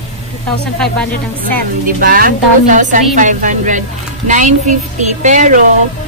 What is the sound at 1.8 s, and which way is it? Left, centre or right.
Speech, right.